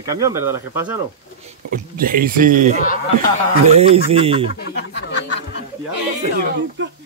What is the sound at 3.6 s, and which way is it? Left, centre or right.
Speech, centre.